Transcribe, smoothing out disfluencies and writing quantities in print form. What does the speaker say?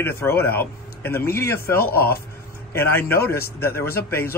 To throw it out, and the media fell off, and I noticed that there was a basil.